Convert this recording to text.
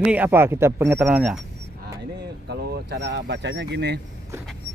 Ini apa kita pengeterannya? Nah, ini kalau cara bacanya gini.